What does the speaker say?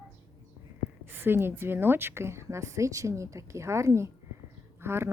Сині дзвіночки, насичені, такі гарні, гарно.